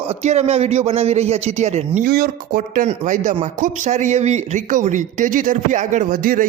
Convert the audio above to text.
અત્યારે અમે આ વિડીયો બનાવી રહ્યા છીએ ત્યારે New York cotton વાયદામાં ખૂબ સારી એવી રિકવરી તેજી તરફી આગળ વધી રહી.